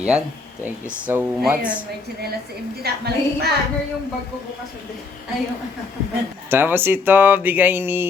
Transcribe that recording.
Yan. Thank you so much. Ayun, may tsinelas si MG na. Malaki pa. May partner yung bag ko bukas ulit. Ayun. Tapos ito, bigay ni